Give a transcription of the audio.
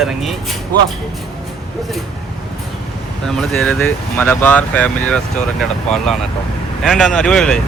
ഇറങ്ങി പോവാ. നമ്മൾ കയറിയത് മലബാർ ഫാമിലി റെസ്റ്റോറൻറ്റ് എടപ്പാളിലാണ് കേട്ടോ. എങ്ങനെയുണ്ടായിരുന്നു? അടിപൊളിയല്ലേ?